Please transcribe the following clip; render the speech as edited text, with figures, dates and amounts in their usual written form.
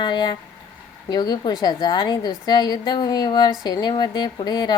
योगी पुरुषाचा आणि दुसऱ्या युद्धभूमीवर सेनेमध्ये पुढे.